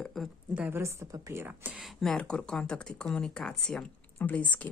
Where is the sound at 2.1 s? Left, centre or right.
Centre.